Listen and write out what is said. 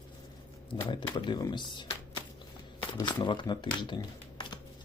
Давайте подивимось висновок на тиждень.